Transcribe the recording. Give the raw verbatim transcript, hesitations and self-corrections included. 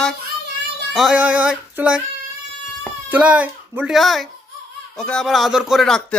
আয় আয় আয়, চলে আয়, চলে আয় বুলটি আয়। ওকে আবার আদর করে রাখতে।